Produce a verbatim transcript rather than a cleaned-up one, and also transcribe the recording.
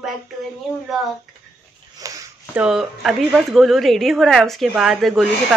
Back to a new vlog. तो अभी बस गोलू रेडी हो रहा है, उसके बाद गोलू के पास।